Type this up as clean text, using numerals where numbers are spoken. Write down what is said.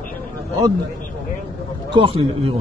עוד כוח לראות.